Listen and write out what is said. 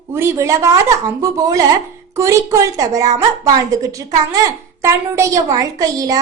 உரி விலகாத அம்பு போல குறிக்கோள் தவறாம வாழ்ந்துகிட்டு இருக்காங்க. தன்னுடைய வாழ்க்கையில.